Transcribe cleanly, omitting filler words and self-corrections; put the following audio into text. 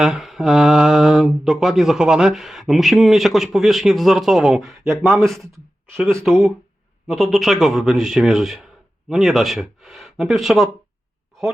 dokładnie zachowane, no musimy mieć jakąś powierzchnię wzorcową. Jak mamy krzywy stół, no to do czego wy będziecie mierzyć? No nie da się. Najpierw trzeba